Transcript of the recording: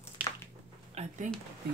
I think.